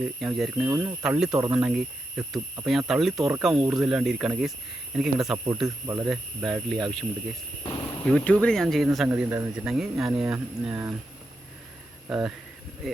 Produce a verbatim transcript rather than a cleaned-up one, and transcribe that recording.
ഞാൻ വിചാരിക്കുന്നത് ഒന്ന് തള്ളി തുറന്നിട്ടുണ്ടെങ്കിൽ എത്തും. അപ്പോൾ ഞാൻ തള്ളി തുറക്കാൻ ഊർജ്ജമില്ലാണ്ടിരിക്കുകയാണ് കേസ്. എനിക്ക് നിങ്ങളുടെ സപ്പോർട്ട് വളരെ ബാഡ്ലി ആവശ്യമുണ്ട് കേസ്. യൂട്യൂബിൽ ഞാൻ ചെയ്യുന്ന സംഗതി എന്താണെന്ന് വെച്ചിട്ടുണ്ടെങ്കിൽ ഞാൻ.